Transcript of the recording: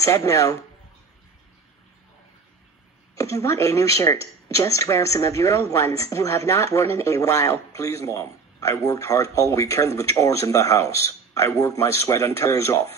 Said no. If you want a new shirt, just wear some of your old ones you have not worn in a while. Please, Mom. I worked hard all weekend with chores in the house. I worked my sweat and tears off.